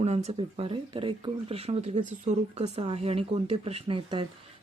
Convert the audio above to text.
गुणांचा पेपर आहे. तर एकूण प्रश्नपत्रिकेचं स्वरूप कसं आहे आणि कोणते प्रश्न येत आहेत?